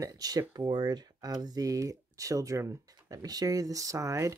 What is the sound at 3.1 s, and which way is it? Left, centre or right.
Speech, right.